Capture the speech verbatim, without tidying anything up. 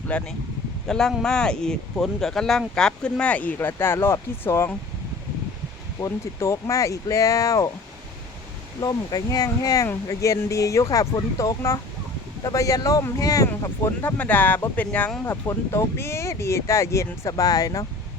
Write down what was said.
แล้วนี่กำลังมาอีกฝนก็กำลังกลับขึ้นมาอีกละจ้ารอบที่สอง ฝนสิตกมาอีกแล้ว ลมก็แห้งแห้งก็เย็นดีอยู่ค่ะ ฝนตกเนาะ แต่ว่าอย่าลมแห้งค่ะฝนธรรมดาบ่เป็นหยังค่ะฝนตกดีดีจ้าเย็นสบายเนาะ